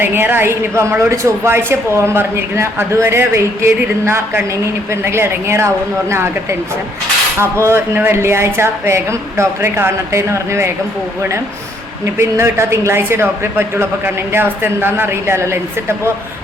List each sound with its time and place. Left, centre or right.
0.0 s a woman's voice: right
12.1 s a woman's voice: right